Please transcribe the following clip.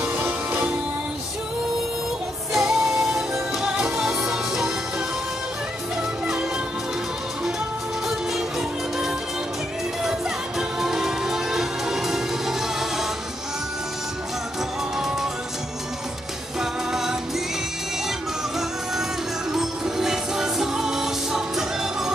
Un jour on s'aimera dans son château, rue Saint-Allon. Tout est le bonheur qui nous attend. Le printemps un jour ranimera l'amour. Les oiseaux chanteront.